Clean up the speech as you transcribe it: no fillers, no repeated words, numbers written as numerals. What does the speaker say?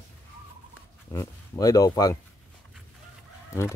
Mới đổ phân.